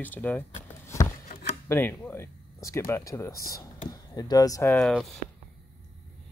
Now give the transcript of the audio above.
Today. But anyway, let's get back to this. It does have